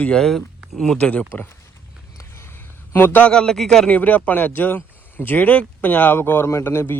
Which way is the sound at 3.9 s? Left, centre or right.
Centre.